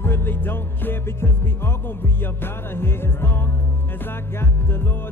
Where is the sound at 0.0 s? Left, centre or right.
Left.